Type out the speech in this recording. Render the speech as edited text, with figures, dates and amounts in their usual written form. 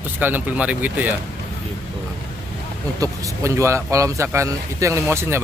Kali 65.000 gitu ya. Gitu. Untuk penjual, kalau misalkan itu yang limosin ya.